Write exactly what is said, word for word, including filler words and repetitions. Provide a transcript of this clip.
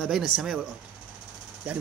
بين السماء والأرض. يعني.